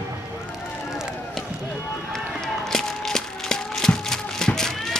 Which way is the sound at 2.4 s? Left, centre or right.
Centre.